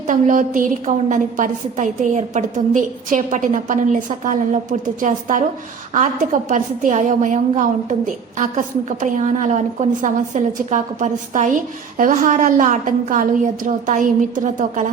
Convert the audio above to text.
జీవితంలో తీరిక ఉండని పరిస్థితి అయితే ఏర్పడుతుంది. చేపట్టిన పనుల్ని సకాలంలో పూర్తి చేస్తారు. ఆర్థిక పరిస్థితి అయోమయంగా ఉంటుంది. ఆకస్మిక ప్రయాణాలు అనుకోని సమస్యలు చికాకు పరుస్తాయి. వ్యవహారాల్లో ఆటంకాలు ఎదురవుతాయి. మిత్రులతో కలహాలు.